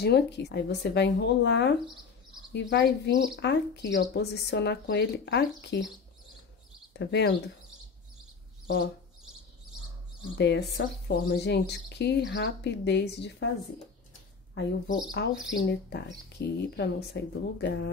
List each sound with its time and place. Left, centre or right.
0.0 s speech: left
6.9 s speech: left
10.3 s speech: left
14.5 s speech: left